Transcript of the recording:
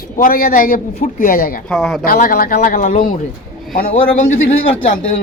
পরে গিয়ে দেখা গিয়ে ফুটকি হয়ে যায়। হ্যাঁ, কালা কালা কালা কালা লোম উঠে, মানে ওইরকম যদি লইবার চান তাহলে।